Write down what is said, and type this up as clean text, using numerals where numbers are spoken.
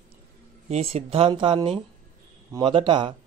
ఈ సిద్ధాంతాన్ని మొదట